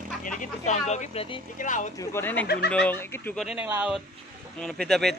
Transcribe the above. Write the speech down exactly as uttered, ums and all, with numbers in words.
Ini iki tangga iki berarti iki laut. Dukune ning gunung, iki dukune ning laut. Ngono beda-beda.